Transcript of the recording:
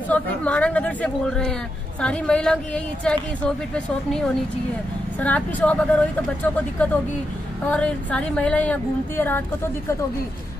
100 feet माणक नगर से बोल रहे हैं। सारी महिलाओं की यही इच्छा है कि 100 फीट पे शॉप नहीं होनी चाहिए। शराब की शॉप अगर हुई तो बच्चों को दिक्कत होगी और सारी महिलाएं यहाँ घूमती है रात को तो दिक्कत होगी।